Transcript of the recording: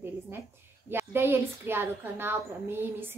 Deles, né? E daí eles criaram o canal pra mim, me